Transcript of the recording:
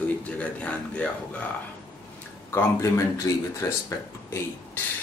तो एक जगह ध्यान गया होगा, complementary with respect to 8।